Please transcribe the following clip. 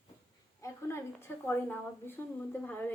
এখন আর ইচ্ছা করে না, আমার ভীষণ মধ্যে ভালো।